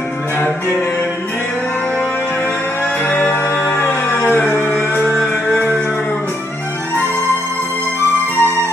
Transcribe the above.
I need you.